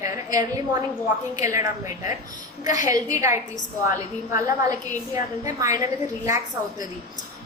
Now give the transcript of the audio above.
Early morning వాకింగ్కి వెళ్ళడం better. ఇంకా హెల్తీ డైట్ తీసుకోవాలి. దీనివల్ల వాళ్ళకి ఏంటి అంటే మైండ్ అనేది రిలాక్స్ అవుతుంది.